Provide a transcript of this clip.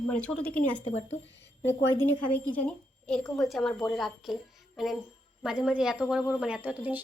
মানে ছোটো থেকে নিয়ে আসতে পারতো, মানে কয়দিনে খাবে কি জানি। এরকম হচ্ছে আমার বরের আক্কেল, মানে মাঝে মাঝে এত বড় বড় মানে এত এত জিনিস।